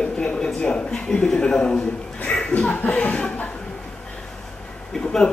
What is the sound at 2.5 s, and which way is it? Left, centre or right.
Speech, left.